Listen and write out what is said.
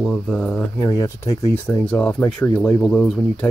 Of you know, you have to take these things off. Make sure you label those when you take